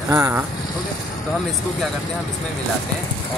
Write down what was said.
हाँ। ओके, तो हम इसको क्या करते हैं, हम इसमें मिलाते हैं।